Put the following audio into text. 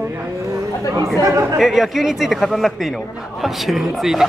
え、野球について語んなくていいの？野球について。